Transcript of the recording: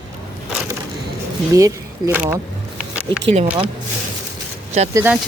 Bir limon, iki limon. Caddeden.